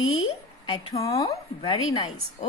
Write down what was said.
At home. Very nice.